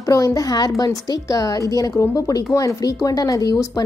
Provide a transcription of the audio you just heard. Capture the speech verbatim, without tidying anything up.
அப்புறம் இந்த ஹேர் பன் ஸ்டிக், இது எனக்கு ரொம்ப பிடிக்கும் அண்ட் ஃப்ரீக்வெண்ட்டாக நான் இதை யூஸ் பண்ணுவேன்.